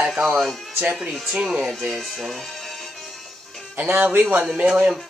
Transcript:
Back on Jeopardy Junior Edition. And now we won the million.